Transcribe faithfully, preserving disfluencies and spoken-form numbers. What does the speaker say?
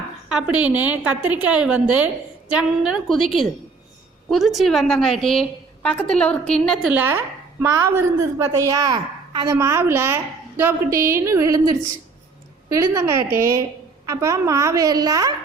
அப்படின்னு கத்திரிக்காய் வந்து ஜங்குன்னு குதிக்குது. குதிச்சு வந்தங்காட்டி பக்கத்தில் ஒரு கிண்ணத்தில் மாவு இருந்தது பார்த்தியா, அந்த மாவில் தோப்புக்கிட்டின்னு விழுந்துருச்சு. விழுந்தங்காட்டி அப்போ மாவு எல்லாம்.